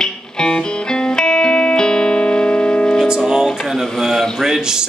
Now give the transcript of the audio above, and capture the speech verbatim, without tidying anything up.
That's all kind of a bridge.